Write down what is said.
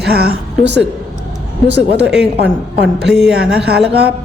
ค่ะรู้สึกว่าตัวเองอ่อนเพลียนะคะ แล้วก็